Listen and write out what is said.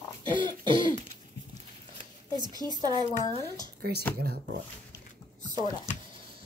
Is a piece that I learned. Gracie, you gonna help or what? Sorta.